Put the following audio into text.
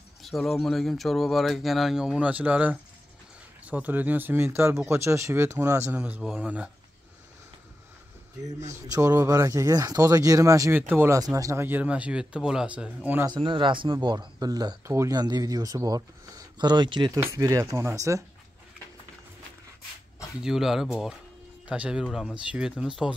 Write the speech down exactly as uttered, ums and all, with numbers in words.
Assalomu alaykum, Chorva Baraka kanalining obunachilari. Sotiladigan semental buqacha shved xonasimiz bor mana. Chorva Barakaga toza german shvedni bolasi, mana shunaqa german shvedni bolasi. Onasini rasmi bor, billa tug'ilganda videosi bor. qirq ikki litr sut beryapti onasi. Videolari bor. Tashlab beraveramiz. Shvedimiz toza.